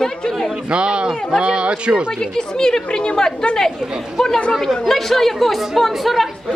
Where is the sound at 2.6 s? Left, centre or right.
Centre.